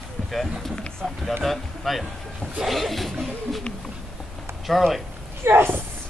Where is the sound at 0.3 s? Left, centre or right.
Centre.